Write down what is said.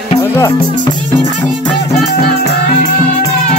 हजुर।